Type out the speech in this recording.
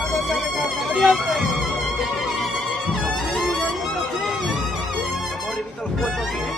Vamos arribita los puestos aquí, ¿eh?